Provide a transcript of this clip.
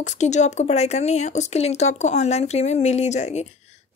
की जो आपको पढ़ाई करनी है उसकी लिंक तो आपको ऑनलाइन फ्री में मिल ही जाएगी।